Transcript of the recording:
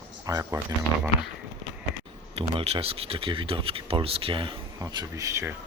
A jak ładnie namalowane. Tu Malczewski, takie widoczki polskie, oczywiście.